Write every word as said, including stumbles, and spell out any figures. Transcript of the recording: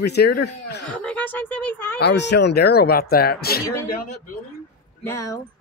Theater? Oh my gosh, I'm so excited. I was telling Daryl about that. Tearing down that building? No.